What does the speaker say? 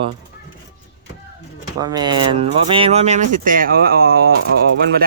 บ่แม่น บ่แม่น บ่แม่น มันสิแตก เอาออก เอาออก มันบ่ได